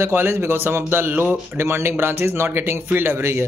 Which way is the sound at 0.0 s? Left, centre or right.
Right.